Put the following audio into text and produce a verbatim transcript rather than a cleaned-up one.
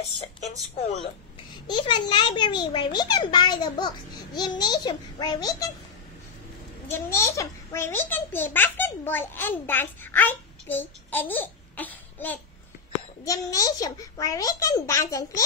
In school. This one library where we can borrow the books. Gymnasium where we can gymnasium where we can play basketball and dance or play any uh, let gymnasium where we can dance and play.